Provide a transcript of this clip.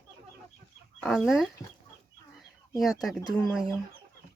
Але я так думаю,